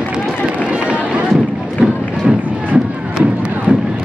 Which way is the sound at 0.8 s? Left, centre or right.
Right.